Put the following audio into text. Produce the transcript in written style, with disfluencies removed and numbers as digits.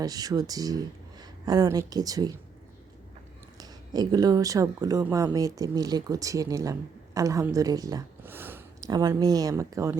সুজি আর অনেক কিছুই। এগুলো সবগুলো মা মেয়েতে মিলে গুছিয়ে নিলাম। আলহামদুলিল্লাহ, আমার মেয়ে আমাকে অনেক।